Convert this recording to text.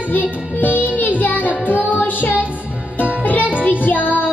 Разве мне нельзя на площадь? Разве я